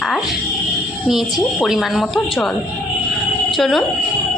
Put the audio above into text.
আর নিয়েছি পরিমাণ মতো জল। চলুন।